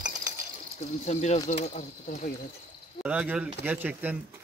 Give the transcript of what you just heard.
Kızım sen biraz daha arka tarafa gel hadi. Karagöl gerçekten.